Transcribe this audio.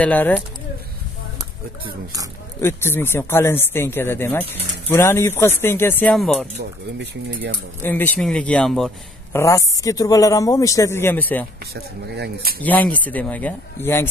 Lari 30 ming so'm. 30 ming so'm qalin стенка da demak. Bularni yupqa стенка si ham bor. Bor, 15 mingligi ham bor. 15 mingligi ham bor. Rossiya trubalar ham bormi, ishlatilgan bo'lsa ham? Ishlatilmagan, yangisi. Yangisi demak, a? Yangi.